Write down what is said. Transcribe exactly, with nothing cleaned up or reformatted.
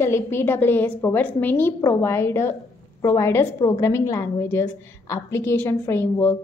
P A A S provides many provider providers programming languages, application framework.